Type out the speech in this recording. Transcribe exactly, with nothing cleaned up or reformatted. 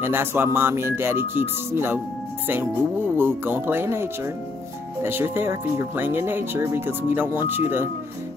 And that's why mommy and daddy keeps, you know, saying woo, woo, woo, go and play in nature. That's your therapy. You're playing in nature because we don't want you to